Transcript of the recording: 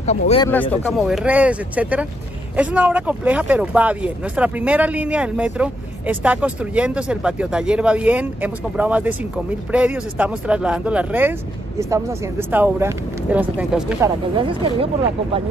Toca moverlas, toca mover redes, etcétera. Es una obra compleja, pero va bien. Nuestra primera línea del metro está construyéndose, el patio taller va bien, hemos comprado más de 5.000 predios, estamos trasladando las redes y estamos haciendo esta obra de las 72 con Caracas. Gracias, querido, por la compañía.